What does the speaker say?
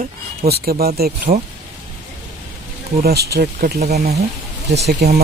उसके बाद एक ठो पूरा स्ट्रेट कट लगाना है, जैसे कि हम।